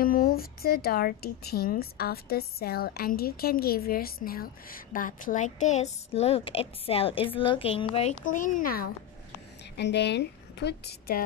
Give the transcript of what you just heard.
Remove the dirty things off the shell and you can give your snail bath like this. Look, its shell is looking very clean now. And then put the